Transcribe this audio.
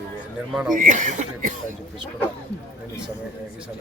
నిర్మాణం పూర్తి చేపిస్తానని చెప్పేసి కూడా నేను ఈ.